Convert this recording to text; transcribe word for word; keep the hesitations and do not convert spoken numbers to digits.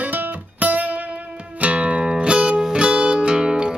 (no speech)